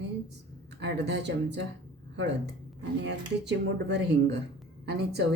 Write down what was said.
अर्धा चमचा हळद आणि अगदी चिमूटभर हिंग आणि चवी.